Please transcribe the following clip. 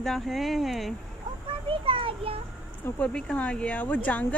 है। ऊपर भी कहाँ गया? ऊपर भी कहाँ गया वो? जंगल।